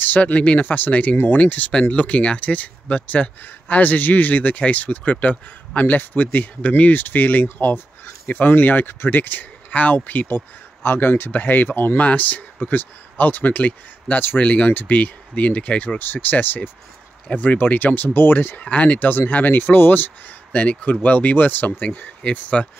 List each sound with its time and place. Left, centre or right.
0.0 s speech: left
12.0 s speech: left
16.0 s speech: left
18.6 s speech: left
22.2 s speech: left